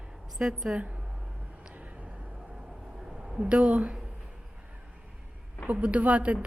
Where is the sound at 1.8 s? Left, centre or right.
Right.